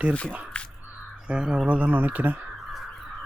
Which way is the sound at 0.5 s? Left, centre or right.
Centre.